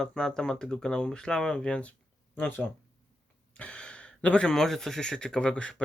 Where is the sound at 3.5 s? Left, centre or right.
Left.